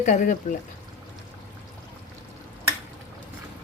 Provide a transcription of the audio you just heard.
கருவேப்பிலை.